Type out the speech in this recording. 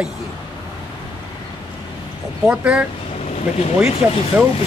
Οπότε, με τη βοήθεια του Θεού.